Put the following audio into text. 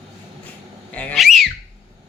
একা।